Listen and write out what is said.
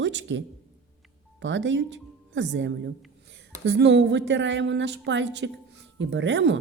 Точки падають на землю. Знову витираємо наш пальчик і беремо.